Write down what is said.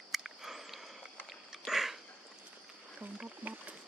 កូនរត់បាត់។